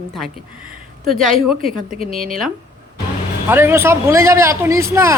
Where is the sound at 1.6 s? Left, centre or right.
Right.